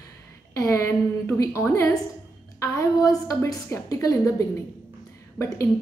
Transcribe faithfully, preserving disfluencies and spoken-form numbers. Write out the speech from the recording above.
And to be honest, I was a bit skeptical in the beginning, but in